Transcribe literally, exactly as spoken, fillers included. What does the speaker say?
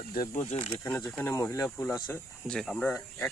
দেখবো যে যেখানে যেখানে মহিলা ফুল আছে, জি। আমরা এক।